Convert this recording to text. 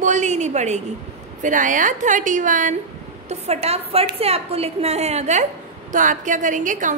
बोलनी ही नहीं पड़ेगी। फिर आया 31। तो फटाफट से आपको लिखना है अगर, तो आप क्या करेंगे, काउंट।